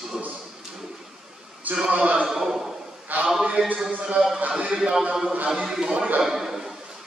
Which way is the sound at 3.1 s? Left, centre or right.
Right.